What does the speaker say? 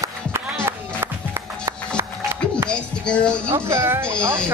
You nasty girl. You nasty.